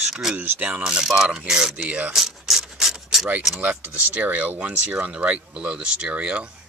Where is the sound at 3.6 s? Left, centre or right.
Right.